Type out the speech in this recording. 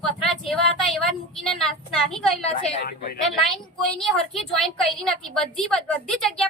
પથરા જેવા હતા એવા જ મૂકીને નાહી ગયેલા છે ને લાઈન કોઈની હરખી જોઈન્ટ કરી નથી. બધી બધી જગ્યા.